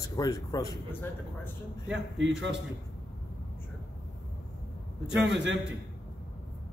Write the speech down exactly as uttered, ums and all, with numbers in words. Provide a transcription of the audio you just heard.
Question. Was that the question? Yeah. Do you trust me? Sure. The tomb is empty.